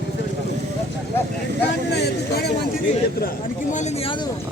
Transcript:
మంచిది, పనికి మాలింది కాదు.